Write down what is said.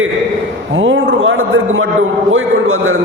3 வானத்திற்கு மட்டும் போய் கொண்டு வந்திருந்தார்.